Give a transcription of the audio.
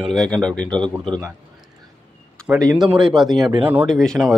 ஒரு வேக்கண்ட் அப்படின்றத கொடுத்துருந்தாங்க. பட் இந்த முறை பார்த்தீங்க அப்படின்னா நோட்டிஃபிகேஷனாக.